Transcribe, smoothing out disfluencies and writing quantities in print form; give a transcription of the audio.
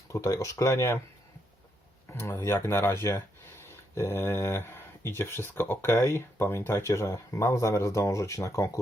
Tutaj oszklenie. Jak na razie idzie wszystko ok. Pamiętajcie, że mam zamiar zdążyć na konkurs.